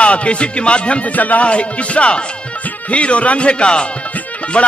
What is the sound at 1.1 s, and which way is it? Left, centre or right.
Speech, left.